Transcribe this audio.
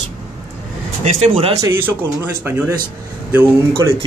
Este mural se hizo con unos españoles de un colectivo.